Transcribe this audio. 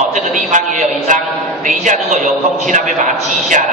这个地方也有一张，等一下如果有空去那边把它记下来。